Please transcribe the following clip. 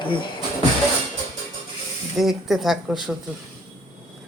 দেখতে থাকো শুধু।